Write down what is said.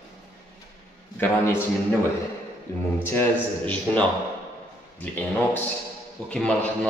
جرانيت من النوع الممتاز، جفنه ال inox، وكما لاحظنا.